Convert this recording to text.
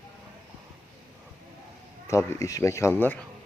Tabii iç mekanlar.